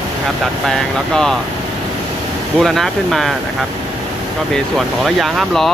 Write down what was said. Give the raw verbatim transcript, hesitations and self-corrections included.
นะครับดัดแปลงแล้วก็ บูรณะขึ้นมานะครับ ก็มีส่วนของระยางห้ามล้อ